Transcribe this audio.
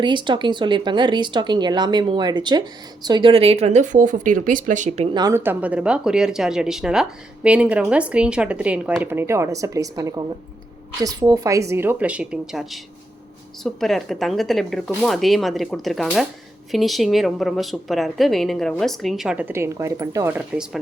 Restocking சொல்லியிருப்பாங்க. Restocking எல்லாமே move ஆயிடுச்சு. ஸோ இதோட ரேட் வந்து 450 rupees plus shipping. 450 ரூபா, கொரியர் சார்ஜ் அடிஷ்னலாக. வேணுங்கிறவங்க ஸ்க்ரீன்ஷாட் எடுத்துகிட்டு என்கொயரி பண்ணிவிட்டு ஆர்டர்ஸை ப்ளேஸ் பண்ணிக்கோங்க. Just 450 plus shipping charge. சூப்பராக இருக்குது. தங்கத்தில் எப்படி இருக்குமோ அதே மாதிரி கொடுத்துருக்காங்க. ஃபினிஷிங்குமே ரொம்ப ரொம்ப சூப்பராக இருக்குது. வேணுங்கிறவங்க ஸ்க்ரீன்ஷாட் எடுத்துகிட்டு என்கொயரி பண்ணிட்டு ஆர்டர் ப்ளேஸ் பண்ணி.